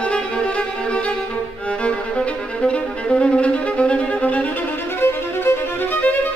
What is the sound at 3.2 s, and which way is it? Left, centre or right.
Violin, centre.